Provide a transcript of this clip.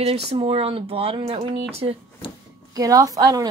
There's some more on the bottom that we need to get off. I don't know.